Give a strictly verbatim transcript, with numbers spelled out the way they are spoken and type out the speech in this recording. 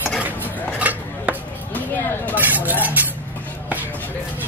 இன்னைக்கே யாருக்குமே பாக்ஸ் போடல.